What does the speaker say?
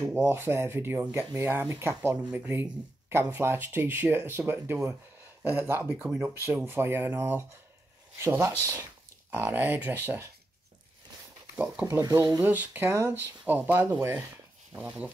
Warfare video and get my army cap on and my green camouflage t-shirt or something to do that'll be coming up soon for you and all. So that's our hairdresser. Got a couple of builders cards. Oh, by the way, I'll have a look.